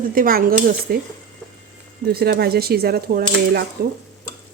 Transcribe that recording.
ते वांगच असते, दुसऱ्या भाज्या शिजायला थोडा वेळ लागतो.